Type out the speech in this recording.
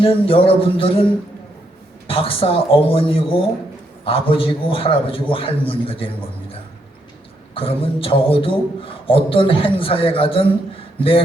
여러분들은 박사 어머니고 아버지고 할아버지고 할머니가 되는 겁니다. 그러면 적어도 어떤 행사에 가든 내